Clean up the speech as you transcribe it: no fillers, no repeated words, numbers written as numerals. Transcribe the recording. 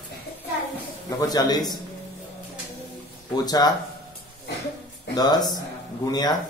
લખો 40 ઓછા 10 ગુણ્યા.